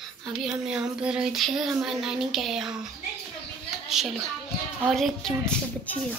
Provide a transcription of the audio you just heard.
अभी हम यहाँ पर आए थे हमारे नानी के यहाँ। चलो, और एक क्यूट से बच्ची है।